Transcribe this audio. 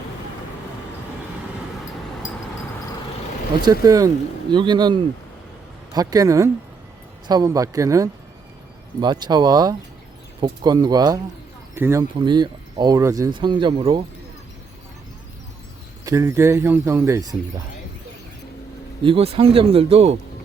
어쨌든 여기는 밖에는, 사원 밖에는 마차와 복권과 기념품이 어우러진 상점으로 길게 형성되어 있습니다. 이곳 상점들도